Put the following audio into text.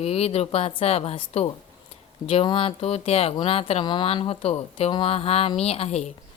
विविध रूपाचा भासतो. जेव्हा तो त्या गुणात रममाण होतो तेव्हा हा मी आहे.